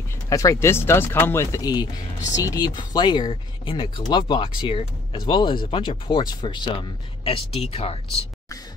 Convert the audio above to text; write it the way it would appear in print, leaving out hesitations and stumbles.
That's right, this does come with a CD player in the glove box here, as well as a bunch of ports for some SD cards.